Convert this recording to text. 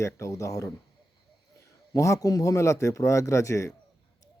একটা উদাহরণ। মহাকুম্ভ মেলাতে প্রয়াগরাজে।